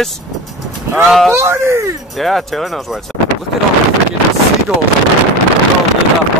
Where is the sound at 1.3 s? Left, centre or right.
Right.